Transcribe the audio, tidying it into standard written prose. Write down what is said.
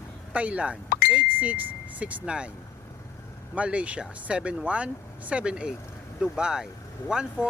Thailand, 8669. Malaysia, 7178. Dubai, 14.